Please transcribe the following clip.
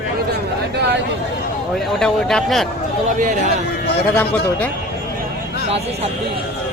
ওটা আপনার? ওটা দাম কত ওটা? 26।